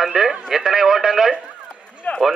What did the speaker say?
வந்து எத்தனை ஓட்டங்கள்?